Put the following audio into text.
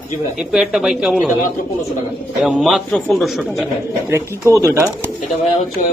জি ভাই। এই পেয়ারটা ভাই কেমন হবে? মাত্র 1500 টাকা। এটা মাত্র 1500 টাকা। এটা কি কবুতর এটা? এটা ভাইয়া হচ্ছে।